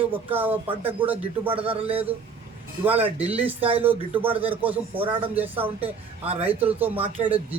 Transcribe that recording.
ఒక్క పంటకు కూడా గిట్టుబాటు ధర లేదు. ఇవాళ ఢిల్లీ స్థాయిలో గిట్టుబాటు ధర కోసం పోరాటం చేస్తూ ఉంటే ఆ రైతులతో మాట్లాడే.